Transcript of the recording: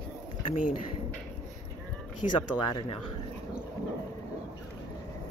I mean, he's up the ladder now.